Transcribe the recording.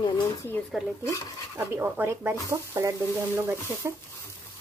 Onions ही use कर लेती हूँ। अभी और एक बार इसको पलट देंगे हम लोग अच्छे से।